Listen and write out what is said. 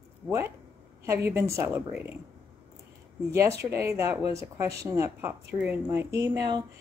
What have you been celebrating? Yesterday, that was a question that popped through in my email.